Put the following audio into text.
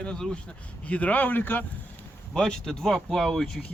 Зручно. Гідравліка. Бачите, два плаваючих.